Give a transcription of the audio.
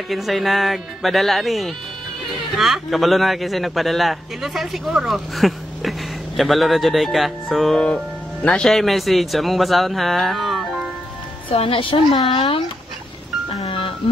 Kinsay nagpadala ni? Ha? Kabalo na kinsay nagpadala. Si Lucel siguro. Kabalo na juday ka. So, na siya yung message. Among basahon ha. Oh. So, ana siya, ma'am.